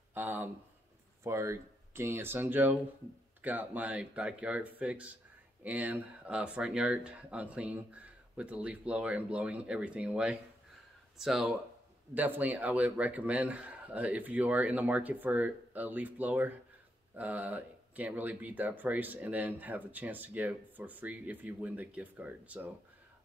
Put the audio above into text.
For getting a Sun Joe, got my backyard fixed and front yard unclean with the leaf blower and blowing everything away. So definitely I would recommend if you are in the market for a leaf blower, can't really beat that price, and then have a chance to get it for free if you win the gift card. So.